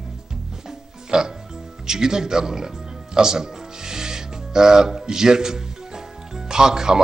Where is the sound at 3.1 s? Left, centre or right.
Right.